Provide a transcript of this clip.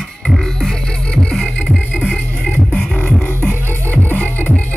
(no speech)